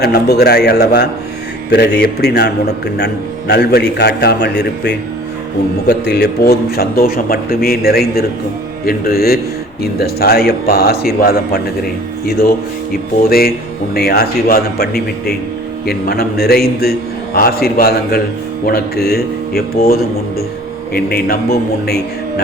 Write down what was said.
நம்புகிறாய் அல்லவா? பிறகு எப்படி நான் உனக்கு நல்வழி காட்டாமல் இருப்பேன்? உன் முகத்தில் எப்போதும் சந்தோஷம் மட்டுமே நிறைந்திருக்கும் என்று இந்த சாயப்பா ஆசீர்வாதம் பண்ணுகிறேன். இதோ இப்போதே உன்னை ஆசீர்வாதம் பண்ணிவிட்டேன். என் மனம் நிறைந்து ஆசீர்வாதங்கள் உனக்கு எப்போதும் உண்டு. என்னை நம்பும் உன்னை.